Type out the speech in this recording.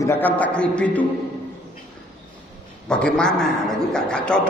Tindakan takribi itu bagaimana? Lagi gak cocok.